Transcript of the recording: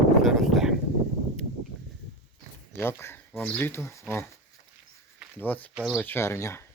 Все росте. Як вам літо? О, 21 червня.